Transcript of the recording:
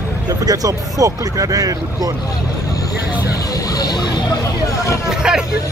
Dem forget some fuck lick inna dem head with gun.